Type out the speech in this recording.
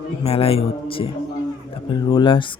মেলাই হচ্ছে। তারপরে রোলার।